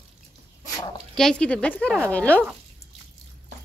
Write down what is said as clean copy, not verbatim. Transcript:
क्या इसकी तबीयत खराब है? लो।